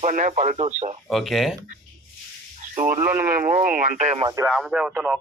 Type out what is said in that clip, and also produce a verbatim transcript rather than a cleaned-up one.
అనే పల్లెటూరు sir. Okay. ఊర్లో మేము అంటే మా గ్రామ దేవత.